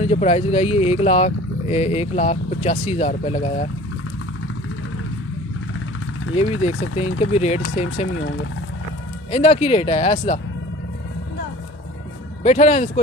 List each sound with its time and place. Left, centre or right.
0.0 s speech: centre
7.2 s speech: left
9.3 s speech: centre
12.4 s speech: centre